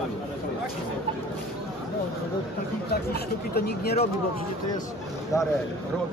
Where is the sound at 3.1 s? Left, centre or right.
Left.